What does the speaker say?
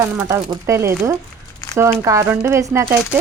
అనమాట, గుర్తే లేదు. సో ఇంకా ఆ రెండు వేసినాకైతే.